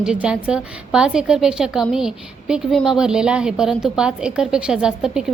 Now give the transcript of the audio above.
म्हणजे ज्यांचं 5 एकरपेक्षा कमी पीक विमा भरलेला आहे, परंतु 5 एकरपेक्षा जास्त पीक.